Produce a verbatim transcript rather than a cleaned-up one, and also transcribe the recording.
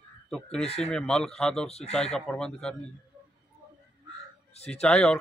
तो कृषि में मल, खाद और सिंचाई का प्रबंध करनी है। सिंचाई और।